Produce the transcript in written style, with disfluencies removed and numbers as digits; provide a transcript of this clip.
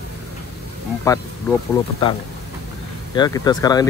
4.20 petang. Ya, kita sekarang ini.